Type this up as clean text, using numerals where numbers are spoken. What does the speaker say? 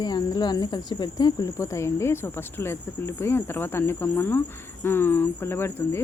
అందులో అన్నీ కలిసి పెడితే కుళ్ళిపోతాయండి. సో ఫస్ట్ లేత కుళ్ళిపోయి తర్వాత అన్ని కొమ్మలను కుళ్ళబెడుతుంది.